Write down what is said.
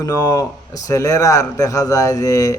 কোনো ছেলেরার দেখা যায় যে।